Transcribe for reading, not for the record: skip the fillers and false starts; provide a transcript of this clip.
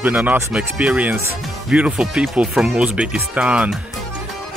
Been an awesome experience. Beautiful people from Uzbekistan.